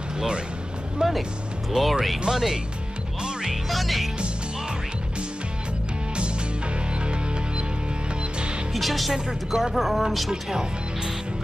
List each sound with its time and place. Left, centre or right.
1.0 s speech: centre
1.8 s speech: centre
2.2 s speech: centre
3.2 s music: right
3.6 s music: centre
8.7 s speech: centre
10.3 s speech: centre